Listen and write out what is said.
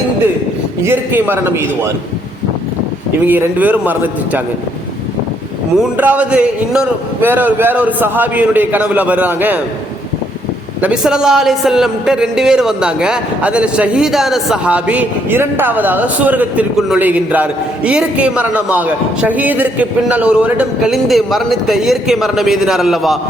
கழிந்து இயற்கை மரணம் எய்துவார். இவங்க ரெண்டு பேரும் மரணித்துட்டாங்க. மூன்றாவது இன்னொரு வேற ஒரு சஹாபியினுடைய கனவுல வர்றாங்க. நபி ஸல்லல்லாஹு அலைஹி வஸல்லம் ரெண்டு பேர் வந்தாங்க. அதுல ஷஹீதான சஹாபி இரண்டாவதாக சுவர்க்கத்திற்குள் நுழைகின்றார். இயற்கை மரணமாக ஷஹீதிற்கு பின்னால் ஒரு வருடம் கழிந்து மரணித்த இயற்கை மரணம் எய்தினார் அல்லவா?